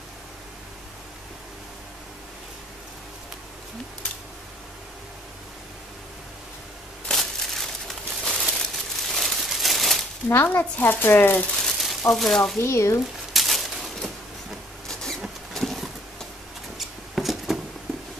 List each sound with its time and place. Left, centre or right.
7.1 s crumpling: centre
8.5 s a sound: centre
10.2 s speech: left
11.5 s frying: centre
12.1 s speech: centre
12.5 s speech: left
13.3 s a sound: centre
14.9 s vehicle: centre
15.2 s a sound: centre